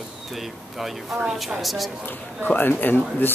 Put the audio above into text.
The value for each ADC sample. Cool. And this